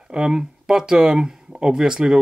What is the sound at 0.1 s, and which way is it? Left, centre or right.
Speech, centre.